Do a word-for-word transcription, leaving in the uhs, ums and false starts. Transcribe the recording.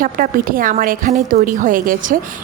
সাপটা পিঠে আমার এখানে তৈরি হয়ে গেছে।